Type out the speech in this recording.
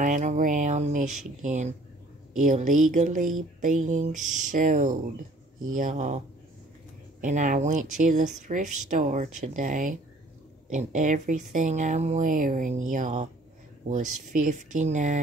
Around Michigan, illegally being sold, y'all. And I went to the thrift store today, and everything I'm wearing, y'all, was 59.